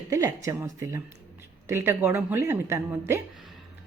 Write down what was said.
তেল 1 চামচ দিলাম। তেলটা গরম হলে আমি তার মধ্যে